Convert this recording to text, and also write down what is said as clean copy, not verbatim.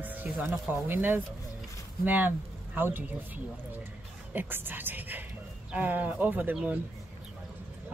She's one of our winners. Ma'am, how do you feel? Ecstatic. Over the moon.